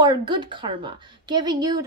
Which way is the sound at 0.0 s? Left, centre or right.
Centre.